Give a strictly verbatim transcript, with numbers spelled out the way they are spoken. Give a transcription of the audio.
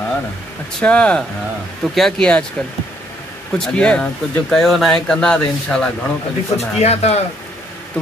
हाँ ना। अच्छा। हाँ। तो क्या किया आजकल? कुछ किया है? कुछ कयो ना है, कंदा त इंशाअल्लाह घणो कुछ कुछ किया था।